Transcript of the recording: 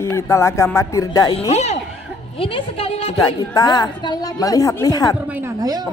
Di Talaga Madirda ini juga kita melihat-lihat.